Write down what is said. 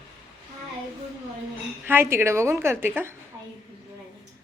Hi, good morning. हाय, तिकडे बघून करते का? Hi, good morning.